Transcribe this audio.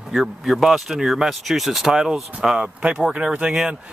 Your Boston or your Massachusetts titles, paperwork and everything in.